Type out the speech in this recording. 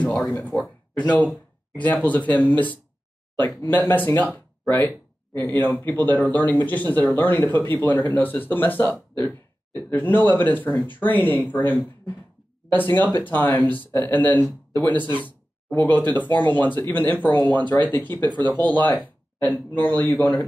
No argument for. There's no examples of him messing up, right? You know, people that are learning, magicians that are learning to put people under hypnosis, they'll mess up. There's no evidence for him training, for him messing up at times. And then the witnesses will go through the formal ones, even the informal ones, right? They keep it for their whole life. And normally you go under